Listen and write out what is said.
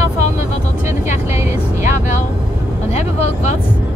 Van wat al 20 jaar geleden is, jawel. Dan hebben we ook wat.